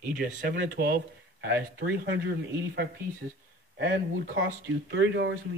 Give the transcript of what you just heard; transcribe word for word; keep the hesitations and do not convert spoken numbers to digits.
Ages seven to twelve, has three hundred eighty-five pieces, and would cost you thirty dollars.